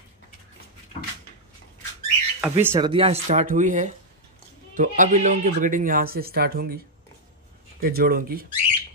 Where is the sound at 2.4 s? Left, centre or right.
Centre; by 6.8 s right.